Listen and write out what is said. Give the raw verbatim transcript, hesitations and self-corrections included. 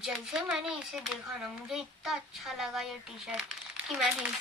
जैसे मैंने इसे देखा ना, मुझे इतना अच्छा लगा ये टी शर्ट कि मैंने।